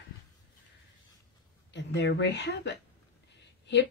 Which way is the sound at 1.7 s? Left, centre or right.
Left.